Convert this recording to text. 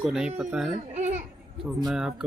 को नहीं पता है तो मैं आपको।